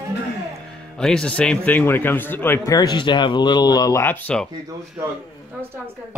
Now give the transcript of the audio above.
I think it's the same thing when it comes to, like, parents used to have a little Lapso. Okay, those dogs. Those dogs gotta go.